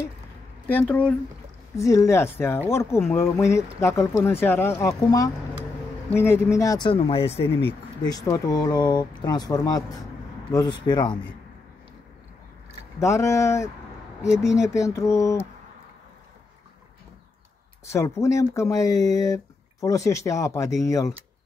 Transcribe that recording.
Pentru zilele astea. Oricum, mâine, dacă îl pun în seara acum, mâine dimineață nu mai este nimic. Deci totul l-a transformat, l-a dus pe rame. Dar e bine pentru să-l punem, că mai folosește apa din el.